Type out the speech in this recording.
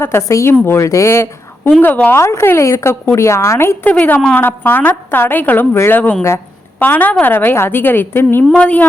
செய்யும் பொழுது உங்க வாழ்க்கையில இருக்கக்கூடிய அனைத்து விதமான பண தடைகளும் விலகுங்க. பண வரவை அதிகரித்து நிம்மதியான.